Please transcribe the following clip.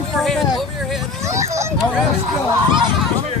Over your head. Over your head.